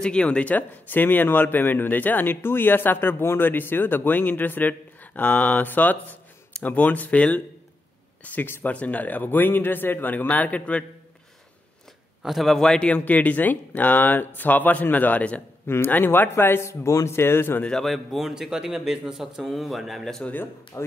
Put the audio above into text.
चाहिँ के हुँदैछ? Semi annual payment हुँदैछ। अनि 2 years after bond were issue, the going interest rate such bonds fell 6% अरे। अब going interest rate भनेको मार्केट रेट अथवा वाइटिएम केडी चाहिँ 6%मा झरेछ। अनि what price bond sales भन्दैछ। अब यो बोन्ड चाहिँ कतिमा बेच्न सक्छौँ भनेर हामीलाई सोध्यो। अब।